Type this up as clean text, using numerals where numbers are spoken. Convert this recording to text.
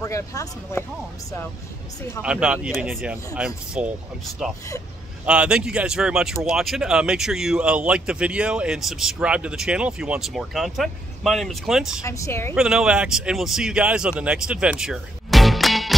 We're going to pass on the way home, so we'll see how I'm not eating again. I'm full. I'm stuffed. Thank you guys very much for watching. Make sure you like the video and subscribe to the channel if you want some more content. My name is Clint. I'm Sherry. We're the Novaks, and we'll see you guys on the next adventure.